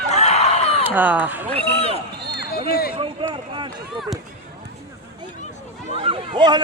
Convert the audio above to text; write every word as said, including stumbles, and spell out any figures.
А, Хорош, Ілля. Давид, вже удар раніше зробив. Гоголя.